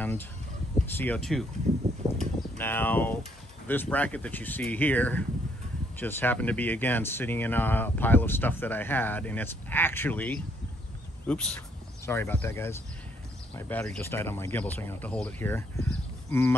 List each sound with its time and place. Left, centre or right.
0.8 s speech: centre
1.7 s a sound: right
2.5 s speech: centre